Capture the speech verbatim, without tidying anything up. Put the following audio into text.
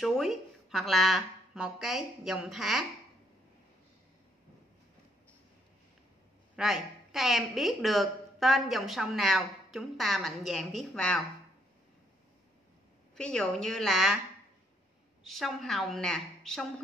Suối hoặc là một cái dòng thác. Rồi, các em biết được tên dòng sông nào, chúng ta mạnh dạn viết vào. Ví dụ như là sông Hồng nè, sông.